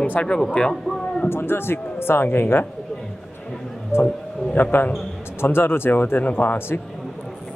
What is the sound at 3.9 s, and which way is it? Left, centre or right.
Speech, left.